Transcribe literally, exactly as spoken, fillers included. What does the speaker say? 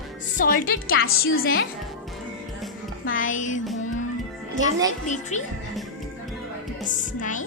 Salted cashews हैं। My home like bakery, it's nice.